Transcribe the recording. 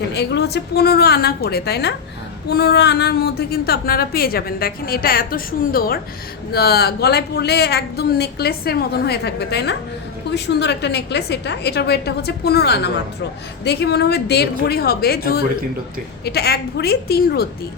এগুলো হচ্ছে 15 আনা করে, তাই না? 15 আনার মধ্যে কিন্তু আপনারা পেয়ে যাবেন। দেখেন এটা এত সুন্দর, গলায় পরলে একদম নেকলেসের মতন হয়ে থাকবে, তাই না? খুবই সুন্দর একটা নেকলেস এটা। এটার ওয়েটটা হচ্ছে 15 আনা মাত্র। দেখে মনে হবে 1.5 ভরি হবে। 1 ভরি 3 রত্তি। এটা 1 ভরি 3 রত্তি।